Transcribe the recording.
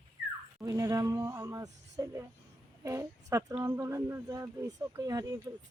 রবিনের আম্মু, আমার ছেলে ছাত্র আন্দোলনে যা দুই চোখে হারিয়ে ফেলছে।